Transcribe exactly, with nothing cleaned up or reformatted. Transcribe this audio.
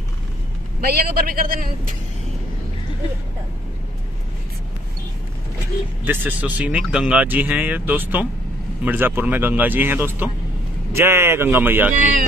भैया के ऊपर भी कर देना। This is so scenic. Ganga ji हैं ये दोस्तों, मिर्जापुर में गंगा जी हैं दोस्तों। जय गंगा मैया की।